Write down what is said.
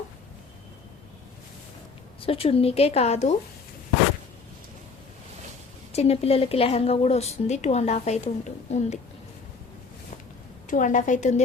So చున్నీకే కాదు, చిన్నపిల్లలకి లెహంగా కూడా వస్తుంది. 2.5 అయితే ఉంది, 2.5 అయితే ఉంది.